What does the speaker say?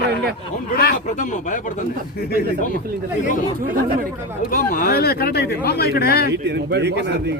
ಅವ್ನು ಬಿಡಲ್ಲ ಪ್ರಥಮ, ಭಯ ಪಡ್ತಾನೆ. ಕರೆಕ್ಟ್ ಐತೆ ಬಾಮ್ಮ ಈ ಕಡೆ. ಬೇಕೇನಾದ್ರು.